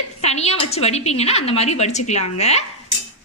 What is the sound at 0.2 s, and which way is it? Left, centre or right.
A woman's voice, centre.